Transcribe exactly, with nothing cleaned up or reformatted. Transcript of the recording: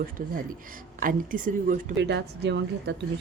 गोष्ट झाली. आणि तिसरी गोष्ट, डास जेव्हा घेता तुम्ही.